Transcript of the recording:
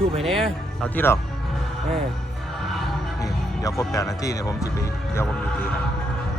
ทูบให้แน่ เอาที่เรา เออ นี่เดี๋ยวครบ8 นาทีเนี่ยผมจะไปเดี๋ยวผมอยู่ที่ให้